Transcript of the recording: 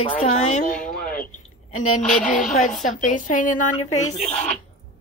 Next time. And then did you put some face painting on your face?